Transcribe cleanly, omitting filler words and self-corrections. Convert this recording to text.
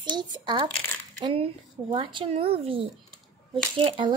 Seats up and watch a movie with your